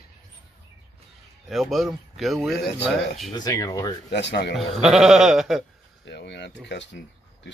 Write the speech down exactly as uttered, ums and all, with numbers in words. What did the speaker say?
Elbowed them, go with it, Yeah, that's, match. This ain't gonna work. That's not gonna work. Yeah, we're gonna have to custom do.